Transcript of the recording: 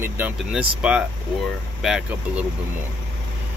Me dump in this spot or back up a little bit more.